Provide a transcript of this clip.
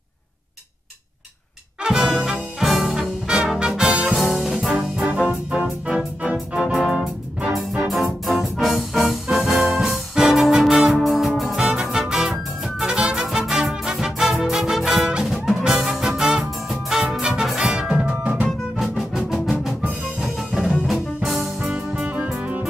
(no speech)